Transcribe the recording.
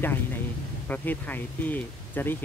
ใดในประเทศไทยที่จะได้เห็น